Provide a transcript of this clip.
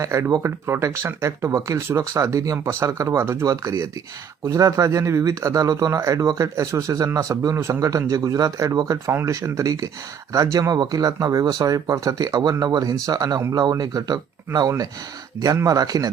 Advocate protection act, વકીલ સુરક્ષા અધિનિયમ પસાર કરવા રજૂઆત કરી હતી. ગુજરાત રાજ્યની વિવિધ અદાલતોના એડવોકેટ એસોસિએશનના સભ્યોનું સંગઠન, જે ગુજરાત એડવોકેટ ફાઉન્ડેશન તરીકે, રાજ્યમાં વકીલાતના વ્યવસાય પર થતી અવારનવાર હિંસા અને હુમલાઓની ઘટનાઓને ધ્યાનમાં રાખીને.